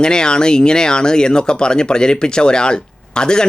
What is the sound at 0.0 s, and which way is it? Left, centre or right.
Speech, centre.